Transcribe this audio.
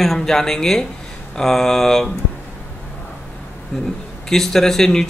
हम जानेंगे किस तरह से।